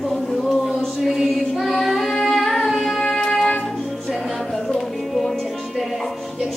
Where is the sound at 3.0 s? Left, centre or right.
Centre.